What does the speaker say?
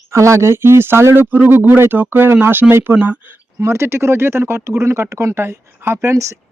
అలాగే ఈ సాలెడు పురుగు గూడైతే ఒకవేళ నాశనం అయిపోయినా మరుసటి రోజుగా తన కొత్త గూడును కట్టుకుంటాయి. ఆ ఫ్రెండ్స్.